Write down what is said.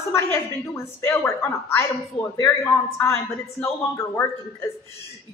Somebody has been doing spell work on an item for a very long time, but it's no longer working because